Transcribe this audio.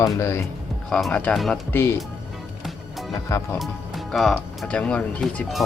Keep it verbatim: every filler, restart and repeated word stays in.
เลยของอาจารย์นอตตี้ นะครับผมก็ประจำงวดวันที่